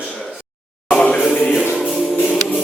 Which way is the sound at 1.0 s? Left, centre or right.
Left.